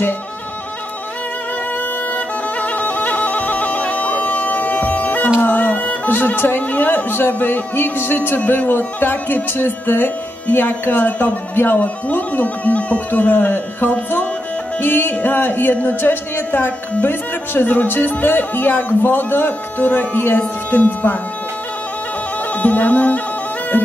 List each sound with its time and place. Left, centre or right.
2.1 s bagpipes: left
5.4 s a woman's voice: left
22.6 s music: left